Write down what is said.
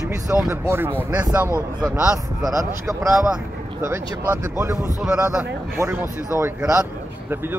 Mi se ovde borimo ne samo za nas, za radnička prava, za veće plate, bolje uslove rada, borimo se i za ovaj grad, da bi ljudi